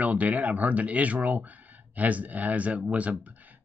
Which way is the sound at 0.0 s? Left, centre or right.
Right.